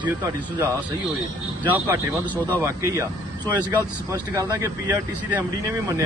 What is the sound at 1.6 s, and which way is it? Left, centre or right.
Speech, centre.